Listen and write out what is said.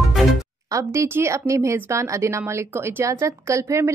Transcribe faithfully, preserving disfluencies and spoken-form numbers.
अब दीजिए अपनी मेज़बान अदीना मलिक को इजाज़त। कल फिर।